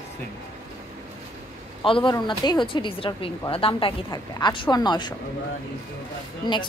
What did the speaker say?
All over ওড়নাতেই হচ্ছে digital print করা, দামটা একই থাকবে 800 আর 900। নেক্সট।